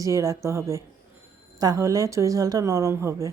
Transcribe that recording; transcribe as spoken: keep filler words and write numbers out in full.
ভিজিয়ে রাখতে হবে, তাহলে চুই ঝালটা নরম হবে।